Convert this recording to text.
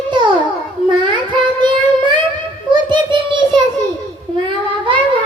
তো মা থাকে আমার প্রতিদিন নিঃশ্বাসী, মা বাবা।